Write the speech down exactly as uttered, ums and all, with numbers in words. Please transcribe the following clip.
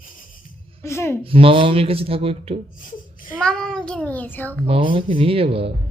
মামা মামির কাছে থাকো একটু। মামা আমাকে নিয়ে যাও। মামা মামিকে নিয়ে যাবা?